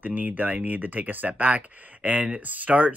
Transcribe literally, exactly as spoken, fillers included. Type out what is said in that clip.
The need that I need to take a step back and start.